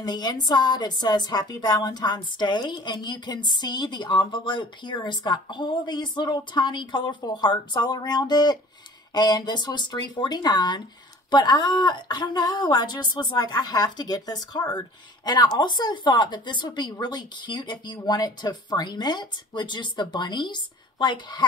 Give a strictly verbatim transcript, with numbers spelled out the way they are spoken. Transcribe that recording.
On the inside, it says Happy Valentine's Day, and you can see the envelope here has got all these little tiny colorful hearts all around it. And this was three forty-nine. But I, I don't know, I just was like, I have to get this card. And I also thought that this would be really cute if you wanted to frame it with just the bunnies. Like